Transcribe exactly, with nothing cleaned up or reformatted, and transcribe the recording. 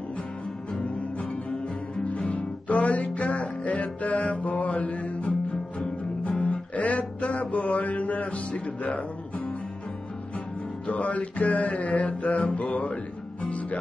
Только эта боль, это боль навсегда. Только эта боль.